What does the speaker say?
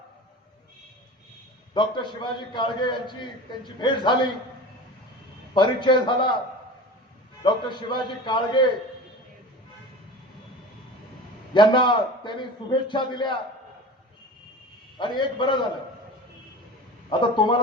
Doctor Shivaji Kalge यांची त्यांची भेट झाली, परिचय झाला. डॉक्टर शिवाजी काळगे यांना त्यांनी शुभेच्छा दिल्या आणि एक बरं झालं. आता तुम्हाला.